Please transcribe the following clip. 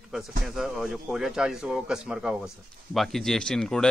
कर सकते हैं सर। और जो कोरियर चार्जेस होगा वो कस्टमर का होगा सर। बाकी जीएसटी इंक्लूड है।